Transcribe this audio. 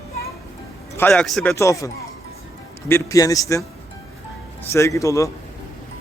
Hay aksi Beethoven. Bir piyanistin sevgi dolu.